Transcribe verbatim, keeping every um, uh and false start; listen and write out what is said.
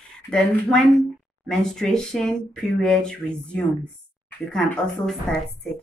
Then when menstruation period resumes, you can also start taking.